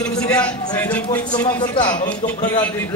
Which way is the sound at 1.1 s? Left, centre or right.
Centre.